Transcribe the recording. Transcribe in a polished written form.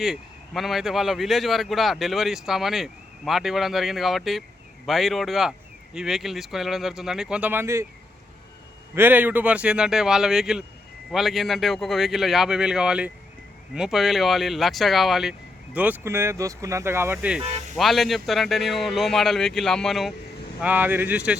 మనమైతే వాళ్ళ విలేజ్ వరకు కూడా డెలివరీ ఇస్తామని మాట ఇవ్వడం జరిగింది. కాబట్టి బై రోడ్గా ఈ వెహికల్ తీసుకొని వెళ్ళడం జరుగుతుందండి. కొంతమంది వేరే యూట్యూబర్స్ ఏంటంటే వాళ్ళ వెహికల్ వాళ్ళకి ఏంటంటే ఒక్కొక్క వెహికల్లో 50,000 కావాలి, 30,000 కావాలి, లక్ష కావాలి, దోసుకునేదే దోసుకున్నంత. కాబట్టి వాళ్ళు ఏం చెప్తారంటే నేను లో మోడల్ వెహికల్ అమ్మను, అది రిజిస్ట్రేషన్.